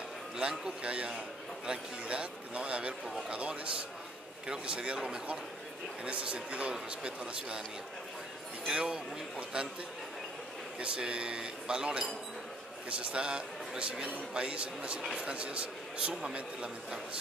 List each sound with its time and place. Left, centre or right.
0.4 s a man's voice: right
8.7 s speech: right
10.8 s speech: right
13.0 s a man's voice: right
16.1 s speech: centre